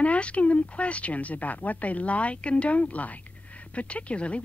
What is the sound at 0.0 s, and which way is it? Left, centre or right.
A woman's voice, left.